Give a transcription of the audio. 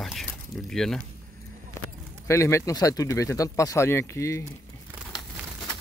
Do dia, né? Felizmente não sai tudo de vez, tem tanto passarinho aqui.